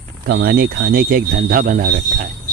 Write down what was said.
कमाने खाने के एक धंधा बना रखा है।